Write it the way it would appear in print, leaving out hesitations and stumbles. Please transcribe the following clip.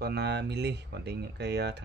Con mili, còn đi những cây.